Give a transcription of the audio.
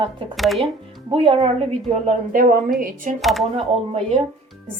Tıklayın. Bu yararlı videoların devamı için abone olmayı,